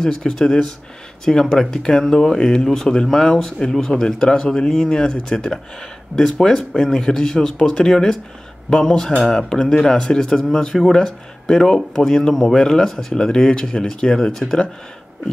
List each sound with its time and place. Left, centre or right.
0.0 s speech: centre